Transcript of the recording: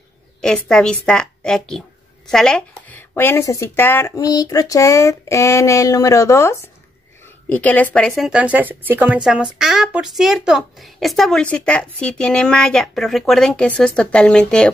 esta vista de aquí, ¿sale? Voy a necesitar mi crochet en el número 2. ¿Y qué les parece entonces si comenzamos? Ah, por cierto, esta bolsita sí tiene malla, pero recuerden que eso es totalmente